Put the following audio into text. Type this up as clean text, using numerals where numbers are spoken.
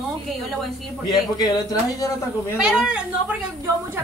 No, que yo le voy a decir porque... Bien, porque yo le traje y ya la está comiendo. Pero no, porque yo muchas